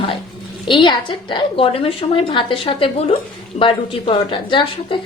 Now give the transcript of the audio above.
হয়। এই আচারটা গরমের সময় ভাতের সাথে বলুন বা রুটি পরোটা, যার সাথে।